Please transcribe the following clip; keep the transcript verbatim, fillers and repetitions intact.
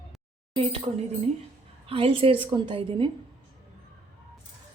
ಇಟ್ಕೊಂಡಿದ್ದೀನಿ, ಆಯಿಲ್ ಸೇರಿಸ್ಕೊತಾ ಇದ್ದೀನಿ.